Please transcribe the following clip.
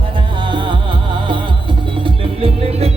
นา ลืมลืมลืมลืม